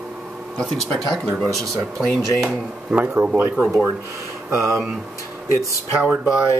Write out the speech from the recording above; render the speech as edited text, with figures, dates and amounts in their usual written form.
Nothing spectacular, but it's just a plain Jane microboard. It's powered by